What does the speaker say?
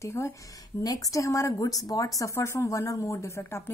ठीक है। नेक्स्ट है हमारा goods bought suffer from one or more defect. आपने।